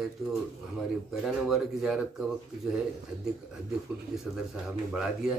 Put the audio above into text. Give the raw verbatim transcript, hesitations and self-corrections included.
तो हमारे पैरान मुबारक की ज़ियारत का वक्त जो है हद्द हद्द फुट के सदर साहब ने बढ़ा दिया।